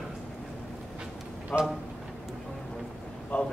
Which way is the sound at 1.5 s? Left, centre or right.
Left.